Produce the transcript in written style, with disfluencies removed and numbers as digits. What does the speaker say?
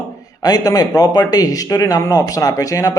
અહીં તમે property history નામનો ઓપ્શન આપ્યો છે, એના પર.